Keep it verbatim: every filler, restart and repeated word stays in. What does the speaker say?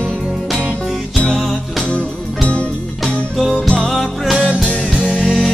কি জাদু তোমার প্রেমে।